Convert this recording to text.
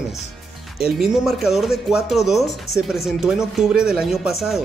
El mismo marcador de 4-2 se presentó en octubre del año pasado.